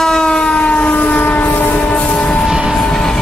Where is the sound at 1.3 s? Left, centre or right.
Left.